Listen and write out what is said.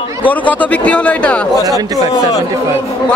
গরু কত বিক্রি হলো এটা? 75, 75।